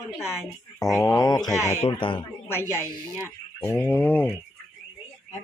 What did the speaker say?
ต้นตายเนี่ย อ๋อไข่ขายต้นตาล ใบใหญ่อย่างเงี้ย โอ้